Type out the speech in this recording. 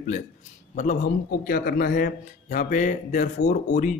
Place. मतलब हमको क्या करना है यहाँ पे, देयरफॉर।